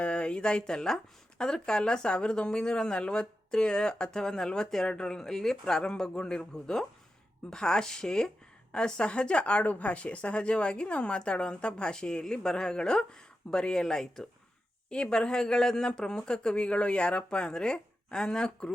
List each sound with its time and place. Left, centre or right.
0.0 s speech: left